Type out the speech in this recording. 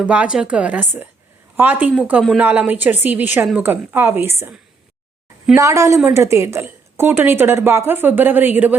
பாஜக அரசு. அதிமுக முன்னாள் அமைச்சர் CV Shanmugam ஆவேசம். நாடாளுமன்ற தேர்தல் கூட்டணி தொடர்பாக பிப்ரவரி